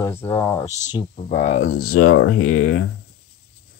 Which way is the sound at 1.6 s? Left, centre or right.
Left.